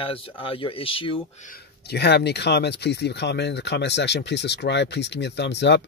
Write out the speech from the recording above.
As your issue. If you have any comments, please leave a comment in the comment section. Please subscribe. Please give me a thumbs up.